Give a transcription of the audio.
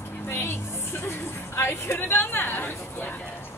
Thanks. I could have done that. Yeah.